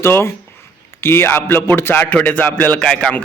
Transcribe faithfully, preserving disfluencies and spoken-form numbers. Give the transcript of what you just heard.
तो की आपलं पुढचं आठवड्याचं आपल्याला काय काम.